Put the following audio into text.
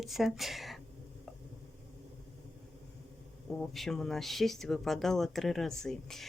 В общем, у нас 6 випадало 3 рази.